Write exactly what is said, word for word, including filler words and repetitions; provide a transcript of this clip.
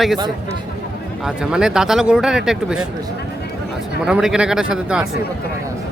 গেছে। আচ্ছা, মানে দাঁতালো গরুটার রেটটা একটু বেশি। আচ্ছা, মোটামুটি কেনাকাটার সাথে তো আছে। বর্তমানে।